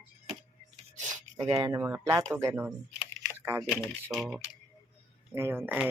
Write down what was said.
Lagayan ng mga plato, ganon. Cabinet. So, ngayon ay